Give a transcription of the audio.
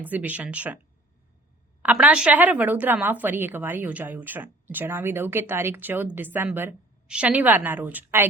Exhibition છે. આપણા શહેર વડોદરામાં ફરી એકવાર યોજાયું છે. જણાવી દઉં કે તારીખ 14 ડિસેમ્બર શનિવારના રોજ આ.